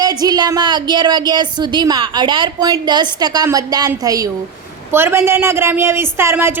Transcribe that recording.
જિલ્લામાં 11 વાગ્યા સુધીમાં 18.10% મતદાન થયું. પોરબંદરના ગ્રામ્ય વિસ્તારમાં.